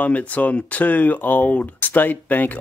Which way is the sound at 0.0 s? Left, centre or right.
Left.